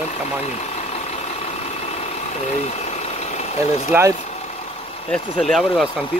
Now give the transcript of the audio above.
Buen tamaño. El slide, este se le abre bastantito.